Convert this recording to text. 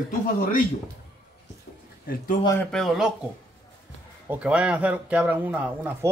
El Tufa Zorrillo. El Tufa ese pedo loco. O que vayan a hacer, que abran una.